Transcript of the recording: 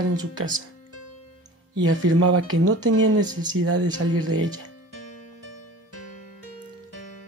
En su casa, y afirmaba que no tenía necesidad de salir de ella.